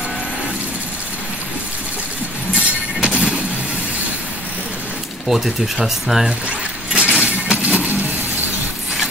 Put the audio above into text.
Pótit is használjak.